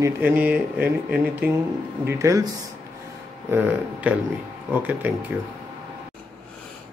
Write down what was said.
Need anything details, tell me. Okay, thank you.